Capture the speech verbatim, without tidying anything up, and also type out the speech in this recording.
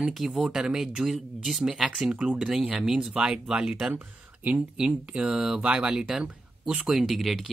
की वो टर्म है जो जिसमें एक्स इंक्लूड नहीं है, मींस वाई वाली term in in Y वाली टर्म उसको इंटीग्रेट किया।